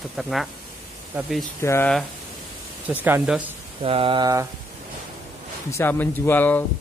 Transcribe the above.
Beternak, tapi sudah jos gandos, sudah bisa menjual.